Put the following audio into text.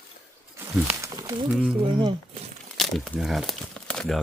สวยค่ะ นี่นะครับ ดอก